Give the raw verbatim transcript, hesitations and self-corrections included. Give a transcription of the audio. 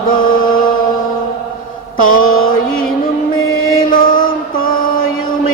தாயினும் மேலாம் தாயுமே.